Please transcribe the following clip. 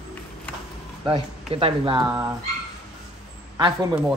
Đây, trên tay mình là iPhone 11.